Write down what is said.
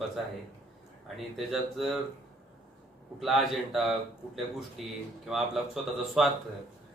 आहे आणि त्याच्यात जर कुठला अजेंडा, कुठल्या गोष्टी किंवा आपला स्वतःचा स्वार्थ.